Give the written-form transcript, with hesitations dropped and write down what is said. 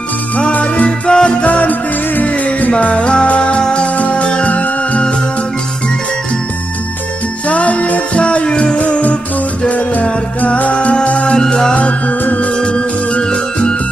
Hari berganti malam, sayup-sayup ku dengarkan lagu.